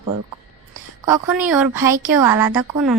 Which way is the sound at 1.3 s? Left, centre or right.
Centre.